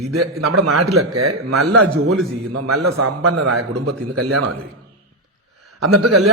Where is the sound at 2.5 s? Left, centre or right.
Right.